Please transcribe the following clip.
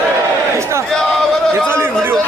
हे चालू आहे व्हिडिओ.